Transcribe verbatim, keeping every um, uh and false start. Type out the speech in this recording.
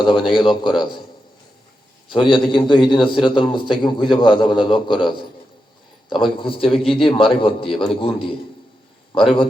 যাবে না, লক করা আছে। শরিয়াতে কিন্তু ইহদিনাস সিরাতাল মুস্তাকিম খুঁজে পাওয়া যাবে না, লক করা আছে। আমাকে খুঁজতে হবে কি দিয়ে? মারিফত দিয়ে, মানে গুণ দিয়ে। মারিফত।